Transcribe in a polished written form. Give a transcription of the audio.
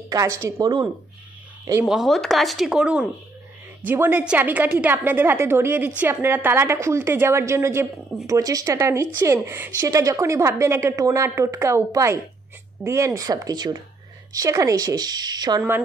কাজটি করুন, এই মহৎ কাজটি করুন। জীবনের চাবিকাঠিটা আপনাদের হাতে ধরিয়ে দিচ্ছি। আপনারা তালাটা খুলতে যাওয়ার জন্য যে প্রচেষ্টাটা নিচ্ছেন, সেটা যখনই ভাববেন একটা টোনা টোটকা উপায় দিয়েন সব কিছুর, সেখানেই শেষ। সম্মান।